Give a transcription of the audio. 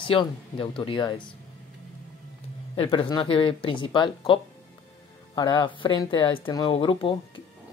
De autoridades. El personaje principal, Cobb, hará frente a este nuevo grupo.